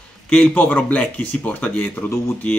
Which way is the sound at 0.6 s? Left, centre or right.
Left.